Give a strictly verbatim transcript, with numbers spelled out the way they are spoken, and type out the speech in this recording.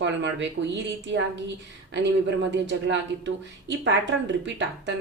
ಕಾಲ್ ಮಾಡಬೇಕು. ಈ ರೀತಿಯಾಗಿ ನಿಮ್ಮಿಬ್ಬರ ಮಧ್ಯೆ ಜಗಳ ಆಗಿತ್ತು. ಈ ಪ್ಯಾಟ್ರನ್ ರಿಪೀಟ್ ಆಗ್ತಾನೆ.